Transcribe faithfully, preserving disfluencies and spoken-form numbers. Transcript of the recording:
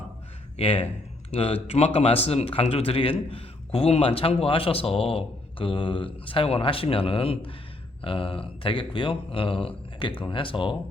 예, 그 좀 아까 말씀 강조드린 구분만 참고하셔서 그 사용을 하시면은 어, 되겠고요. 어, 게끔 해서.